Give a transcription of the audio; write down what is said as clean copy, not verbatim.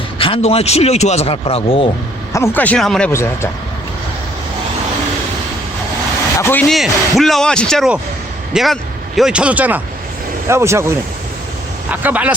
가는 동안 출력이 좋아서 갈 거라고. 한번 후카시는 한번 해보세요, 살짝. 아, 고인님, 물 나와, 진짜로. 내가 여기 쳐줬잖아. 야, 보시라, 고인님. 아까 말랐.